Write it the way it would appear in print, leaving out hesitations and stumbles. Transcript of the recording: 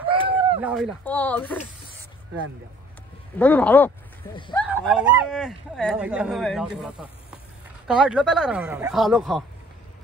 ला भाई ला। रहने दो। खा लो। काट लो पहले आराम आराम। खा लो खा।